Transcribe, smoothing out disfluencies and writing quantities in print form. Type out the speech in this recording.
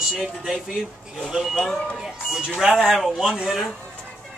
Save the day for you, your little brother? Yes. Would you rather have a one-hitter?